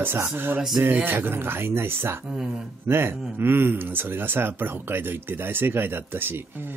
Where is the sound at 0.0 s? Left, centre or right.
Right.